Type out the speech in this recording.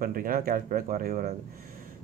பண்ணுறீங்கன்னா கேஷ்பேக் வரவே வராது.